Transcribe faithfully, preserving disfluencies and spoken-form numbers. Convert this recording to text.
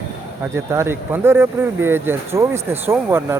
આજે તારીખ પંદર એપ્રિલ બે હજાર ચોવીસને સોમવારના.